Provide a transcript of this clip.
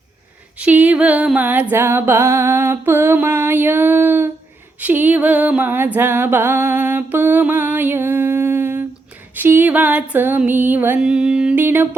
शिव माझा बाप माय, शिव माझा बाप माय, शिवाच मी वंदिन.